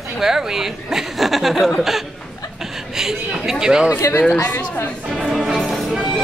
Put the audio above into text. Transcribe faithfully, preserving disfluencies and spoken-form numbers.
Where are we? The Gibbons, Well, the Gibbons there's- Irish Pub.